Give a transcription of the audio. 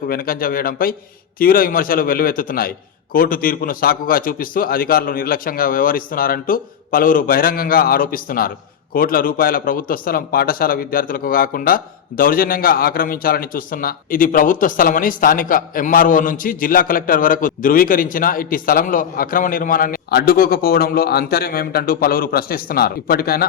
వెనుకంజ వేయడంపై తీవ్ర విమర్శలు వెల్లువెత్తుతున్నాయి. కోర్టు తీర్పును సాకుగా చూపిస్తూ అధికారులు నిర్లక్ష్యంగా వ్యవహరిస్తున్నారంటూ పలువురు బహిరంగంగా ఆరోపిస్తున్నారు. కోట్ల రూపాయల ప్రభుత్వ స్థలం పాఠశాల విద్యార్థులకు కాకుండా దౌర్జన్యంగా ఆక్రమించాలని చూస్తున్న ఇది ప్రభుత్వ స్థలమని స్థానిక ఎంఆర్ఓ నుంచి జిల్లా కలెక్టర్ వరకు ధృవీకరించిన ఇట్టి స్థలంలో అక్రమ నిర్మాణాన్ని అడ్డుకోకపోవడంలో అంతర్యం ఏమిటంటూ పలువురు ప్రశ్నిస్తున్నారు. ఇప్పటికైనా.